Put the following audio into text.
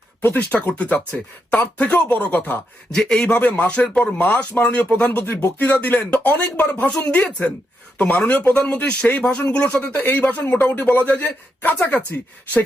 প্রতিষ্ঠা করতে চাচ্ছে। তার থেকেও বড় কথা যে এইভাবে মাসের পর মাস মাননীয় প্রধানমন্ত্রী বক্তৃতা দিলেন, অনেকবার ভাষণ দিয়েছেন, তো মাননীয় প্রধানমন্ত্রী সেই ভাষণগুলোর সাথে তো এই ভাষণ মোটামুটি বলা যায় যে কাছাকাছি।